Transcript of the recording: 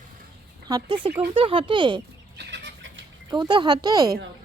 হাঁটতেছে কবুতর, হাঁটে কবুতর, হাঁটে।